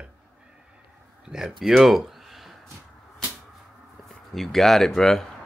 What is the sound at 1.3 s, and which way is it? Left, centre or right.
Speech, centre.